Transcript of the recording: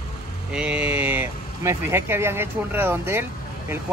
Me fijé que habían hecho un redondel, el cual